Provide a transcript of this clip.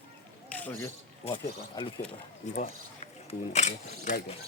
ဟိုဖြစ်သွားအဲ့လိုဖြစ်သွားဒီတော့သူနဲ့ရိုက်သွား။